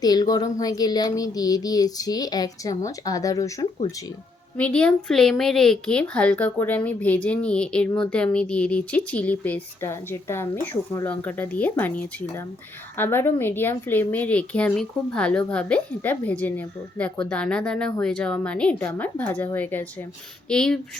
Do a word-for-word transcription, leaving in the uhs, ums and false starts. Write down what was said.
তেল গরম হয়ে গেলে আমি দিয়ে দিয়েছি এক চামচ আদা রসুন কুচি। মিডিয়াম ফ্লেমে রেখে হালকা করে আমি ভেজে নিয়ে এর মধ্যে আমি দিয়ে দিচ্ছি চিলি পেস্টটা, যেটা আমি শুকনো লঙ্কাটা দিয়ে বানিয়েছিলাম। আবারও মিডিয়াম ফ্লেমে রেখে আমি খুব ভালোভাবে এটা ভেজে নেব। দেখো, দানা দানা হয়ে যাওয়া মানে এটা আমার ভাজা হয়ে গেছে। এই।